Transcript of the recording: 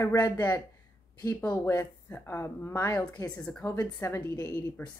I read that people with mild cases of COVID, 70 to 80%